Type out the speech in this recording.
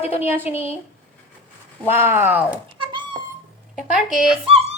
তো নিয়ে আসেনি। ওয়াও, এটা কার কেক?